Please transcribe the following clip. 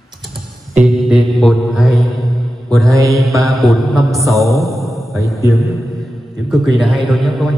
Đi đi 1 2 1 2 3 4 5 6. Đấy, tiếng cực kỳ là hay thôi nhé các anh.